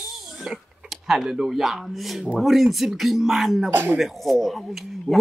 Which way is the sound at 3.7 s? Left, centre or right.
Right.